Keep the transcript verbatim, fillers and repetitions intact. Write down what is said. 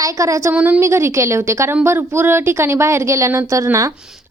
काय करायचं म्हणून मी घरी केले होते, कारण भरपूर ठिकाणी बाहेर गेल्यानंतर ना.